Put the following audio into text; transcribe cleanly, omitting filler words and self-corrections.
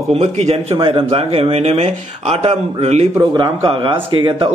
हुकूमत की जानिब से माह रमज़ान के महीने में आटा रिलीफ प्रोग्राम का आगाज किया गया था।